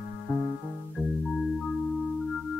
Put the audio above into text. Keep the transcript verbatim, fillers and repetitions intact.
(no speech)